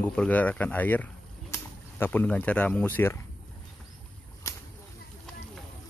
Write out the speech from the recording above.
Pergerakan air ataupun dengan cara mengusir.